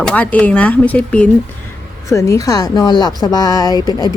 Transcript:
วาดเองนะ ไม่ใช่ปริ้น ส่วนนี้ค่ะ นอนหลับสบายเป็นอ